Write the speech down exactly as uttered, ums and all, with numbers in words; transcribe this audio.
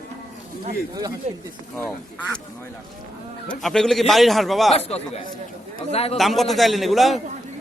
ও। আপনি এগুলো কি বাড়ির হাঁস বাবা? দাম কত চাইলেন এগুলা?